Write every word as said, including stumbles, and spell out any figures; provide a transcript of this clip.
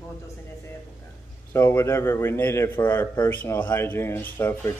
Votos en esa época. So whatever we needed for our personal hygiene and stuff, we